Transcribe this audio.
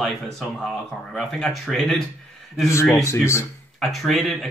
Slifer somehow. I can't remember. I think I traded. This is really stupid. I traded a